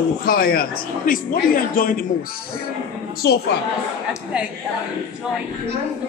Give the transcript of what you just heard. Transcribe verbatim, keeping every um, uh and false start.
Rukayat. Please, what do you enjoy the most so far? I feel like I'm enjoying.